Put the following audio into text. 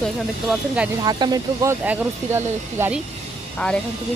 তো এখানে দেখতে পাচ্ছেন গাড়ি ঢাকা মেট্রো গ 11 সিরিয়ালের একটি গাড়ি। আর এখান থেকে।